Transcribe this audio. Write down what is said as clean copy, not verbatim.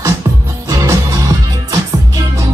Intoxicate.